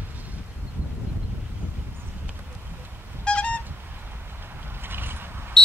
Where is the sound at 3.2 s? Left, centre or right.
Centre.